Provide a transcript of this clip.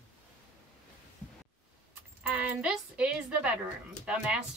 And this is the bedroom, the master.